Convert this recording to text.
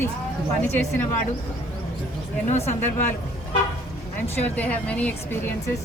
పనిచేసిన వాడు ఎన్నో సందర్భాలు. I'm sure they have many experiences.